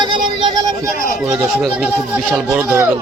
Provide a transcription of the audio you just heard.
দর্শক, কিন্তু খুব বিশাল বড় ধরনের।